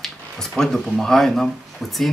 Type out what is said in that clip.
Господь допомагає нам у цій.